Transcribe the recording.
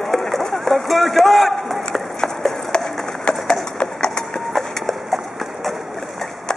Stand clear, cut!